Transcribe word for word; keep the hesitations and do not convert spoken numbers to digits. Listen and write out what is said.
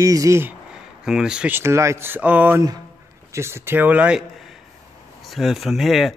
Easy. I'm gonna switch the lights on, just the tail light. So from here,